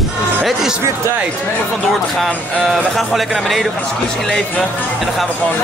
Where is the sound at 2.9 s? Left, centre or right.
Centre.